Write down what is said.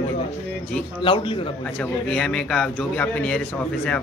जी। Loudly ज़रा। अच्छा, वो VMA का जो भी आपके नियरेस्ट ऑफिस है।